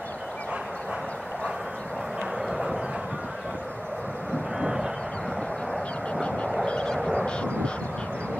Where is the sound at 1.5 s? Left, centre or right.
Centre.